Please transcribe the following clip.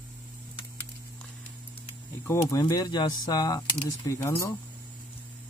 Y como pueden ver, ya está despegando.